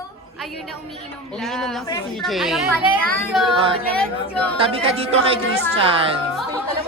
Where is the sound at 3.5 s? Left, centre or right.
Centre.